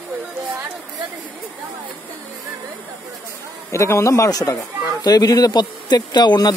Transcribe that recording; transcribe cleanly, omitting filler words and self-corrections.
এটা কেমন দাম? 1200 টাকা। তো এই ভিডিওতে প্রত্যেকটা ওড়নার।